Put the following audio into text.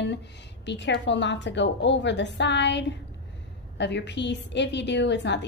Be careful not to go over the side of your piece. If you do, it's not the